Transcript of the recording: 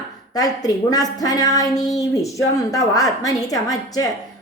തൽത്രിഗുണസ്ഥനായി നീ വിശ്വം തവാത്മനി ചമച്ച്.